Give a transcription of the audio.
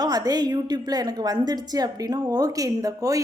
அதே யூடியூப்பில் எனக்கு வந்துடுச்சு அப்படின்னா ஓகே, இந்த கோயில்.